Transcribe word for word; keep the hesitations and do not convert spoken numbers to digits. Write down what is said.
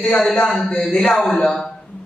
Adelante del aula.